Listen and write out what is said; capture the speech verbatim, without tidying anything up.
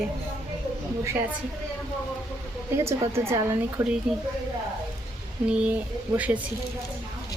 বসে আছি, ঠিক আছে, কত জ্বালানি খড়ি নিয়ে বসেছি।